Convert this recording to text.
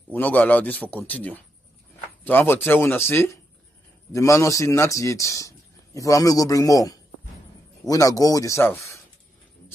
Wi nɔ go alaw dis fɔ kɔntinyu. So a want fɔ tɛl una se di man nɔ si natin yet. If wi want mek wi go bring mɔ, wi na Gɔd wi de sav.